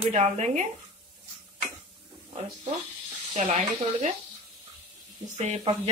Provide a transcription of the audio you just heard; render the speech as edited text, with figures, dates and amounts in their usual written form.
भी डाल देंगे और इसको चलाएंगे थोड़ी देर, जिससे ये पक जाए।